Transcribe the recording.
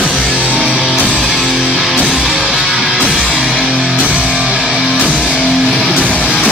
(no speech)